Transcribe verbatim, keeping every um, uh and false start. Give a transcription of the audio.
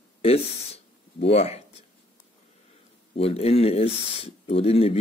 S بواحد وال N S وال N B.